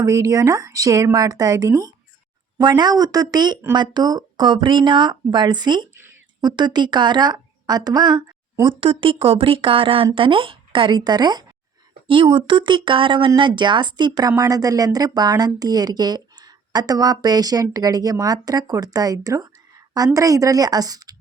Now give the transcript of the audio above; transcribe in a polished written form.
ವಿಡಿಯೋನ ಶೇರ್ ಮಾಡ್ತಾ ಇದ್ದೀನಿ. ಒಣ ಉತ್ತುತ್ತಿ ಮತ್ತು ಕೊಬ್ಬರಿನ ಬಳಸಿ ಉತ್ತುತ್ತಿ ಖಾರ ಅಥವಾ ಉತ್ತುತ್ತಿ ಕೊಬ್ಬರಿ ಖಾರ ಅಂತಲೇ ಕರೀತಾರೆ. ಈ ಉತ್ತುತ್ತಿ ಖಾರವನ್ನು ಜಾಸ್ತಿ ಪ್ರಮಾಣದಲ್ಲಿ ಅಂದರೆ ಬಾಣಂತಿಯರಿಗೆ ಅಥವಾ ಪೇಷಂಟ್ಗಳಿಗೆ ಮಾತ್ರ ಕೊಡ್ತಾಯಿದ್ರು. ಅಂದರೆ ಇದರಲ್ಲಿ.